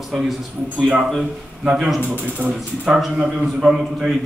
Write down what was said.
Powstanie zespół Kujawy nawiąże do tej tradycji. Także nawiązywano tutaj